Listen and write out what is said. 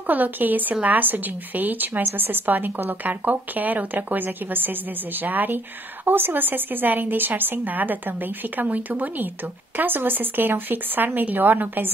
Coloquei esse laço de enfeite, mas vocês podem colocar qualquer outra coisa que vocês desejarem, ou se vocês quiserem deixar sem nada também fica muito bonito. Caso vocês queiram fixar melhor no pezinho